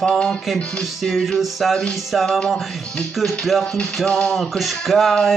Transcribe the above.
Enfant qui aime tous ses jeux, sa vie, sa maman, et que je pleure tout le temps, que je suis carrément.